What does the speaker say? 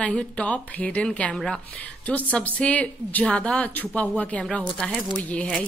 आई हूँ top hidden camera, जो सबसे ज्यादा छुपा हुआ कैमरा होता है वो ये है।